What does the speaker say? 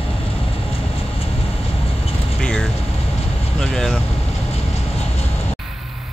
Beer. Look at him.